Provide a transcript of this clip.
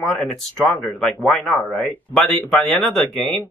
and it's stronger. Like, why not, right? By the end of the game,